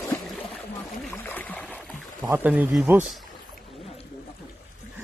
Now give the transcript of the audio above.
Makatanigi, boss.